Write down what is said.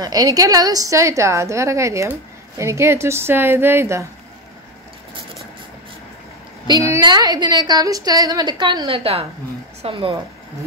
എനിക്കെല്ലാതും ഇഷ്ടമായിട്ടാ, അത് വേറെ കാര്യം. എനിക്ക് ഏറ്റവും ഇഷ്ടമായത് ഇതാ. പിന്നെ ഇതിനേക്കാളും ഇഷ്ടമായത് മറ്റേ കണ്ണ് കേട്ടാ സംഭവം.